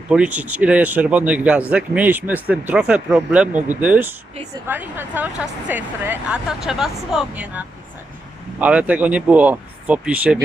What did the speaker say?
Policzyć, ile jest czerwonych gwiazdek. Mieliśmy z tym trochę problemu, gdyż Wpisywaliśmy cały czas cyfry, a to trzeba słownie napisać. Ale tego nie było w opisie.